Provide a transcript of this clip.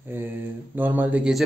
Normalde gece